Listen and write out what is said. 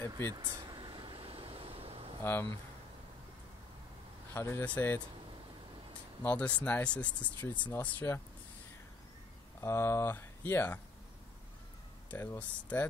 A bit, how did I say it? Not as nice as the streets in Austria. Yeah, that was that.